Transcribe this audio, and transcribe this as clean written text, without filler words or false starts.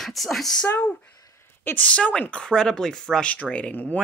It's so incredibly frustrating.